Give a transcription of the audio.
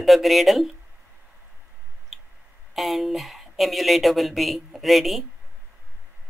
The Gradle and emulator will be ready.